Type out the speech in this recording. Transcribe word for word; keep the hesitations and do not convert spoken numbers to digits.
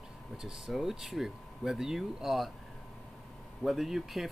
Which is so true. Whether you are, whether you came